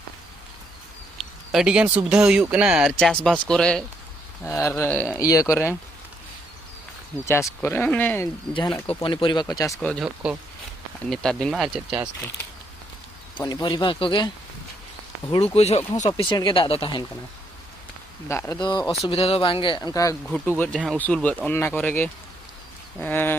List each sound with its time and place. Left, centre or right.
1.1 s speech: centre
7.2 s speech: centre
9.7 s speech: centre
13.4 s speech: centre
18.3 s speech: centre